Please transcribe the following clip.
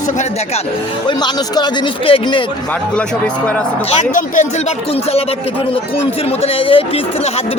দর্শক দেখান, ওই মানুষ করা জিনিস প্রেগনেন্ট। বাটগুলো সব স্কোয়ার আছে তো ভাই? একদম পেন্সিল বাট, কুঞ্চালা বাট, পৃথিবীর মধ্যে কুঞ্চির মতন। এই পিস থেকে হাত দিবে।